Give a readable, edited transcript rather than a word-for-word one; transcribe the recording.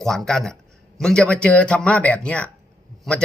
ขวางกั้นอ่ะ มึงจะมาเจอธรรมะแบบเนี้ย มันจะ